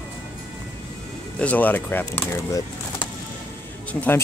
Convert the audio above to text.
There's a lot of crap in here, but sometimes